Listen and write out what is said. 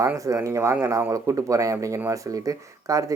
வாங்க சார், நீங்கள் வாங்க, நான் உங்களை கூப்பிட்டு போகிறேன் அப்படிங்கிற மாதிரி சொல்லிட்டு கார்த்திக்.